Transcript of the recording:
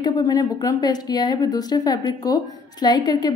के ऊपर मैंने बुकरम पेस्ट किया है, फिर दूसरे फैब्रिक को सिलाई करके।